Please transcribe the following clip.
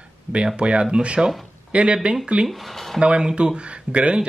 Bem apoiado no chão. Ele é bem clean, não é muito grande.